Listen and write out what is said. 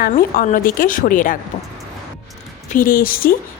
আমি অন্যদিকে সরিয়ে রাখবো। ফিরে এসেছি।